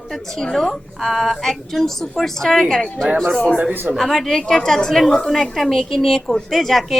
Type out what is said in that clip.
ছিল একজন superstar character. তো আমার ডিরেক্টর চাচ্ছিলেন নতুন একটা মেয়েকে নিয়ে করতে, যাকে